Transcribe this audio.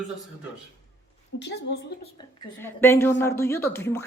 Sıkıntı var. İkiniz bozuluruz be. Gözüme de. Bence onlar duyuyor da duymak.